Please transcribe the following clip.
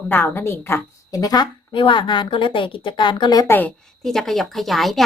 ดาวนั่นเองค่ะ เห็นไหมคะ ไม่ว่างานก็แล้วแต่กิจการก็แล้วแต่ที่จะขยับขยายเนี่ย